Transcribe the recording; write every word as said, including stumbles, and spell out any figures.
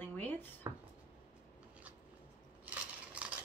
With.